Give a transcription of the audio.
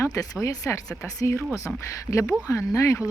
Своє серце та свій розум. Для Бога найголовніше.